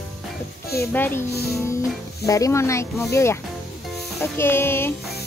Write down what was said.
Oke, Bari. Bari mau naik mobil ya? Oke.